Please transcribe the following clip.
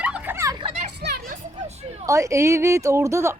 Bakın arkadaşlar nasıl koşuyor. Ay evet, orada da.